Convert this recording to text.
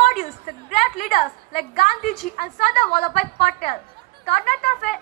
Produced the great leaders like Gandhiji and Sardar Vallabhbhai Patel. Tarnetar Fair.